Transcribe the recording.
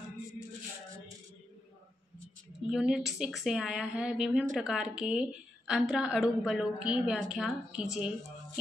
Unit 6 से आया है, विभिन्न प्रकार के अंतरा अणुक बलों की व्याख्या कीजिए।